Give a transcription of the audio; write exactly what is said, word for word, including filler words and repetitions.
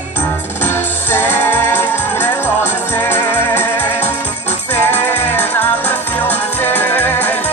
Se ne pode ser, se na pressione, se.